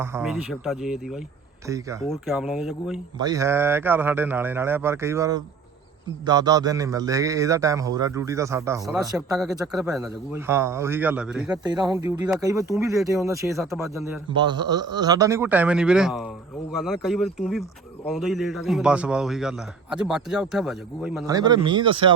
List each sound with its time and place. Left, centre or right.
0.2 s a man's voice: centre
2.0 s a man's voice: centre
3.2 s a man's voice: centre
11.5 s a man's voice: centre
13.6 s a man's voice: centre
14.3 s a man's voice: centre
21.2 s a man's voice: centre